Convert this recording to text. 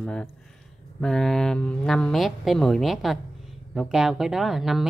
5 m tới 10 m thôi. Độ cao cái đó là 5 m.